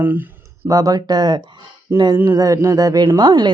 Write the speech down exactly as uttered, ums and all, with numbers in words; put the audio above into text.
பாபா கிட்ட இன்னும் இன்னும் ஏதாவது இன்னும் ஏதாவது வேணுமா இல்லை?